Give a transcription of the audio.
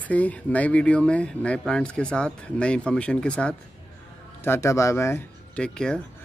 से नए वीडियो में नए प्लांट्स के साथ, नई इन्फॉर्मेशन के साथ। Tata, bye bye, take care.